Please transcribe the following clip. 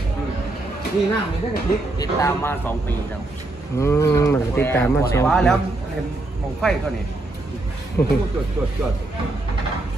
นี่น้ำนี่ได้กะทิ ติดตามมา 2 ปีแล้ว มันก็ติดตามมา 2 ปี แล้วเห็นหม่องไฟตัวนี้ จวดจวดจวด